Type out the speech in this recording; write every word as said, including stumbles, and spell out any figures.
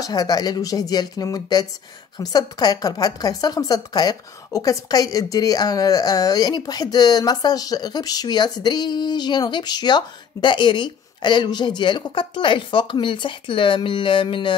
هذا على الوجه ديالك لمدة خمسة دقائق، أربعة دقائق حتى خمسة دقائق، وكتبقاي ديري يعني بواحد المساج غير بشوية، تدريجيا وغير بشوية دائري على الوجه ديالك، وكتطلعي الفوق من التحت من من.